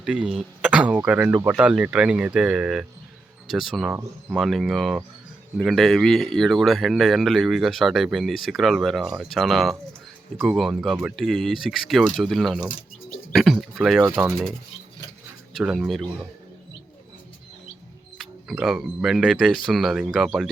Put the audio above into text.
ఒక రెండు బట్టాలని ట్రైనింగ్ అయితే చేస్తున్నా మార్నింగ్. ఎందుకంటే హెవీ ఈడ కూడా ఎండలు హెవీగా స్టార్ట్ అయిపోయింది. శిఖరాలు వేర చాలా ఎక్కువగా ఉంది కాబట్టి 6కే వచ్చి వదిలినాను. ఫ్లై అవుతుంది చూడండి మీరు కూడా. ఇంకా బెండ్ అయితే ఇస్తుంది అది, ఇంకా పల్టీ.